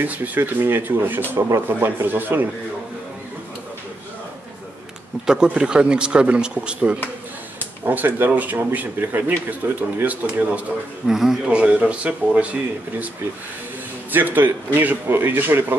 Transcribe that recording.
Принципе, все это миниатюра. Сейчас обратно бампер засунем. Вот такой переходник с кабелем сколько стоит? Он, кстати, дороже, чем обычный переходник, и стоит он 290. Угу. Тоже РРЦ по России, в принципе. Те, кто ниже и дешевле.